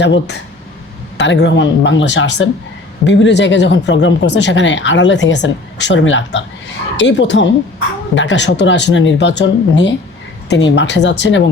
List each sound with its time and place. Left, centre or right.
0.0 s speech: left